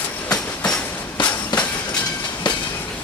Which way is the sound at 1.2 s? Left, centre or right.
Left.